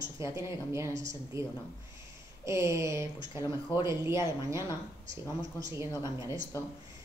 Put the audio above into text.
Sociedad tiene que cambiar en ese sentido, ¿no? Pues que a lo mejor el día de mañana, si vamos consiguiendo cambiar esto,